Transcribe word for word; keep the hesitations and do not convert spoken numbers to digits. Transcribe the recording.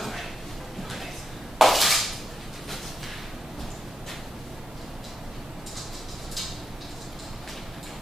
了解です。